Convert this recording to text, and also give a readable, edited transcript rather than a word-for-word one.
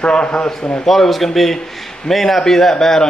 Process than I thought it was going to be. May not be that bad on.